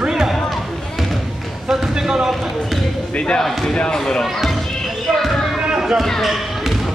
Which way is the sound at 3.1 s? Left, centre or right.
Left.